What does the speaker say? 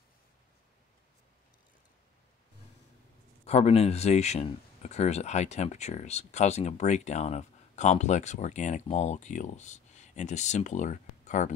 Carbonization occurs at high temperatures, causing a breakdown of complex organic molecules into simpler carbon.